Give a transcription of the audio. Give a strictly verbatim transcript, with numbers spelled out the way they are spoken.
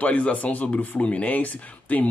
Atualização sobre o Fluminense, tem.